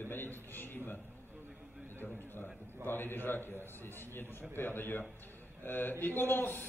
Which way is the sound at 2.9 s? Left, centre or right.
Left.